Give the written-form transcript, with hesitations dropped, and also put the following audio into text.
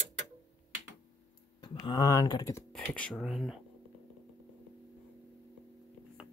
Come on, gotta get the picture in.